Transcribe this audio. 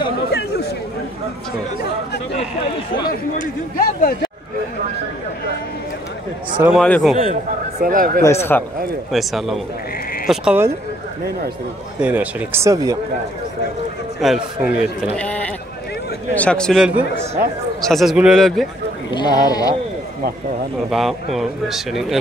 السلام عليكم. السلام. الله يسخر، الله يسهل الأمور. واش بقاو هادو؟ 22. 22 كسابيه 1100 درهم. شحال كتقولوا على البيع؟ شحال تقولوا على البيع؟ قلناها 4 ما عطاوها. 24.